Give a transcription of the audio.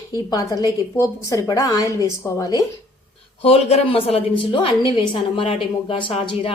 ఈ పాత్రలోకి పోపుకు సరిపడా ఆయిల్ వేసుకోవాలి. హోల్ గరం మసాలా దినుసులు అన్నీ వేసాను. మరాఠీ మొగ్గ, షాజీరా,